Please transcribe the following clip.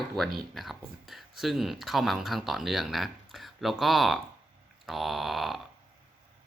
ตัวนี้นะครับผมซึ่งเข้ามาค่อนข้างต่อเนื่องนะ แล้วก็